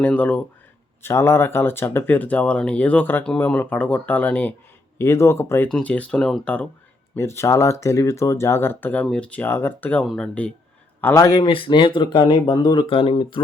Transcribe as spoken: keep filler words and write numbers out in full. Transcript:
నిందలు, చాలా రకాల చెడ్డ పేరు తేవాలని, ఏదో ఒక రకంగా మిమ్మల్ని పడగొట్టాలని ఏదో ఒక ప్రయత్నం చేస్తూనే ఉంటారు. మీరు చాలా తెలివితో జాగ్రత్తగా మీరు జాగ్రత్తగా ఉండండి. అలాగే మీ స్నేహితులు కానీ, బంధువులు కానీ, మిత్రులు.